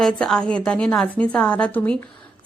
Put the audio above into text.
आहेत आणि नाचणीचा आहारात तुम्ही.